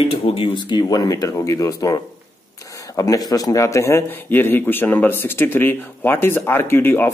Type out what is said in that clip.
होगी उसकी 1 मीटर होगी दोस्तों। अब नेक्स्ट प्रश्न पे आते हैं। ये रही question number 63, what is RQD of